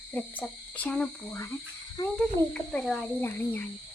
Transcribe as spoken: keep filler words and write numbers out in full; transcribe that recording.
റിസപ്ഷന് പോവാണ്. അതിന്റെ മേക്കപ്പ് പരിപാടിയിലാണ് ഞാൻ.